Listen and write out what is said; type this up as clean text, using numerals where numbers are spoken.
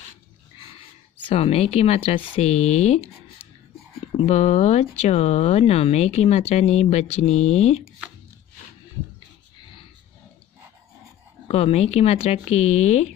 स में की मात्रा से, ब च न में की मात्रा ने बचने, क में की मात्रा के।